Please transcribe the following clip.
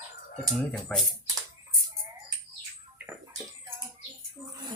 จักมื้อจังไป